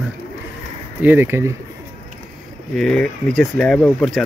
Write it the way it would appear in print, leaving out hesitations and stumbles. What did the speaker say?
ये देखें जी, ये नीचे स्लैब है, ऊपर।